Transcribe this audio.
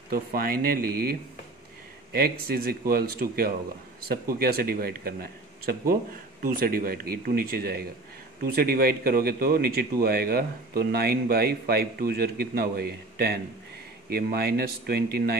तो finally x is equals to क्या होगा, सबको क्या से डिवाइड करना है, सबको 2 से डिवाइड, ये 2 नीचे जाएगा, 2 से डिवाइड करोगे तो नीचे 2 आएगा, तो 9 बाई 5 2 जर कितना हुआ ये 10, ये -29।